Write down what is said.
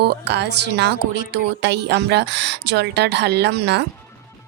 কাজ না করি, তো তাই আমরা জলটা ঢাললাম না।